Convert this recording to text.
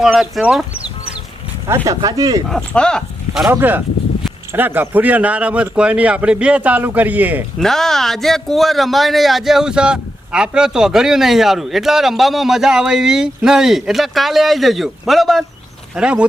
માણસ છે હો. હા ચકાજી. હા. ખરો કે અરે ગફુરિયા ના રમત કોઈ નહીં, આપણે બે ચાલુ કરીએ. ના, આજે કુંવર રમાય નહીં. આજે હું છે, આપણે ચોઘડિયું નહીં સારું, એટલે રમવામાં મજા આવે એવી નહીં, એટલે કાલે આવી જજો, બરોબર? અરે હું.